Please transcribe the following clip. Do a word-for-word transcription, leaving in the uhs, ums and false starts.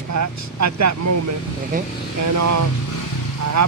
Packs at that moment. Mm-hmm. And uh, I have.